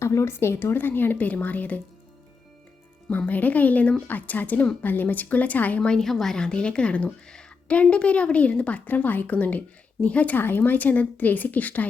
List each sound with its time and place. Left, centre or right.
0.0 s speech: left
3.1 s speech: left
5.9 s speech: centre; by 11.9 s left